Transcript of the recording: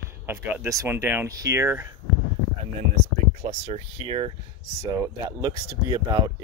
I've got this one down here, and then this big cluster here. So that looks to be about